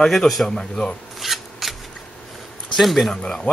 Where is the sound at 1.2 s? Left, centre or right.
Centre.